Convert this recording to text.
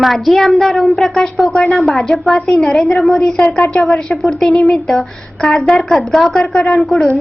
माजी आमदार ओमप्रकाश पोकर्णा भाजपवासी नरेंद्र मोदी सरकारच्या वर्षपूर्तीनिमित्त खासदार खतगावकरांकडून.